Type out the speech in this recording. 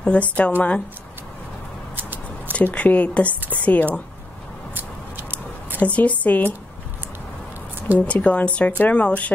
of the stoma to create the seal. As you see, you need to go in circular motion.